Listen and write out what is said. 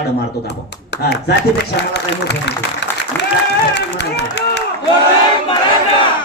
मारतो आपण. हा, जातीपेक्षा मला काय मोठं नाही. मी जातीसाठी म्हणत नाही.